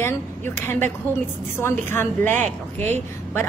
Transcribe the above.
Then you come back home, it's this one become black, okay? But